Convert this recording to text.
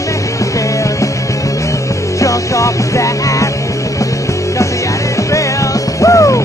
Jumped off his ass, 'cause he had it real. Woo!